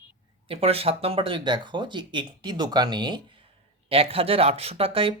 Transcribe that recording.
এরপরে 7 নম্বরটা যদি দেখো যে একটি দোকানে 1800 টাকায়।